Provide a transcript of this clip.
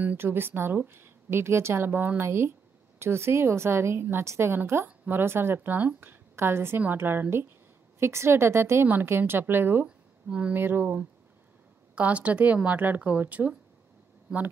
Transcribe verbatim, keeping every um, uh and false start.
చూపిస్తున్నారు. నీట్గా చాలా బాగున్నాయి. చూసి ఒకసారి నచ్చితే కనుక మరోసారి చెప్తున్నాను, కాల్ చేసి మాట్లాడండి. ఫిక్స్ రేట్ అయితే మనకేం చెప్పలేదు, మీరు కాస్ట్ అయితే మాట్లాడుకోవచ్చు. మనకి.